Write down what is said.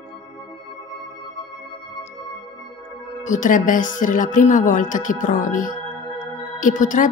Potrebbe essere la prima volta che provi e potrebbe